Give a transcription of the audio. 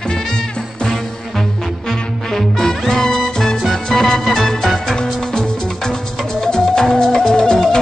(no speech)